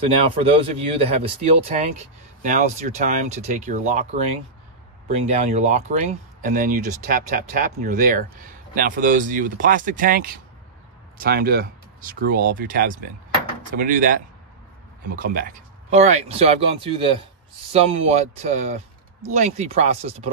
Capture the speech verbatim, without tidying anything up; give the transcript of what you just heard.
So now for those of you that have a steel tank, now's your time to take your lock ring, bring down your lock ring, and then you just tap, tap, tap, and you're there. Now for those of you with the plastic tank, time to screw all of your tabs in. So I'm gonna do that and we'll come back. All right, so I've gone through the somewhat uh, lengthy process to put